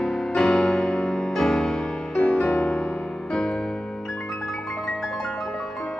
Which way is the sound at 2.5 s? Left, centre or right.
Centre.